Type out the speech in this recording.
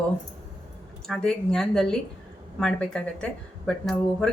ಅದೇ ಜ್ಞಾನದಲ್ಲಿ ಮಾಡಬೇಕಾಗತ್ತೆ. ಬಟ್ ನಾವು ಹೊರಗೆ.